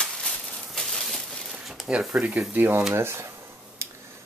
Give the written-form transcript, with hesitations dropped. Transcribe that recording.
He had a pretty good deal on this.